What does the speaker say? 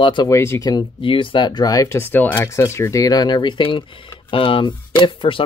Lots of ways you can use that drive to still access your data and everything. If for some